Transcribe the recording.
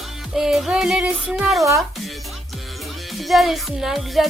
Böyle resimler var. Güzel resimler, güzel.